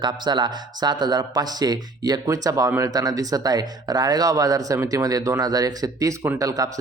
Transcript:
कापसाला 7521चा भाव मिळताना दिसत आहे. राळेगाव बाजार समितीमध्ये 2130 क्विंटल कापसाची.